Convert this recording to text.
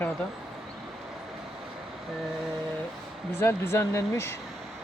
Aşağıda. Güzel düzenlenmiş.